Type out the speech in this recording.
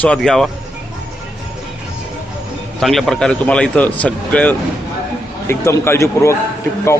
स्वाद घ्यावा. चांगल्या प्रकारे तुम्हाला इथं सगळे एकदम काळजीपूर्वक टिपटॉप.